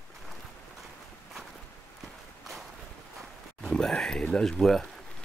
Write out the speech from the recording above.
Bon ben, là je vois.